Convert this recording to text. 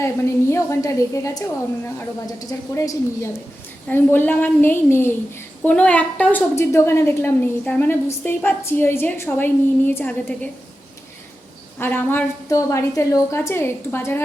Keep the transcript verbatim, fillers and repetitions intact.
মানে নিয়ে ওখানটা রেখে গেছে, ও আরও বাজার টাজার করে এসে নিয়ে যাবে। আমি বললাম আর নেই নেই, কোনো একটাও সবজির দোকানে দেখলাম নেই। তার মানে বুঝতেই পারছি ওই যে সবাই নিয়ে নিয়েছে আগে থেকে। আর আমার তো বাড়িতে লোক আছে, একটু বাজার।